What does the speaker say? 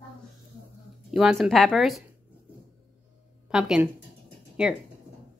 You want some peppers? Pumpkin. Here.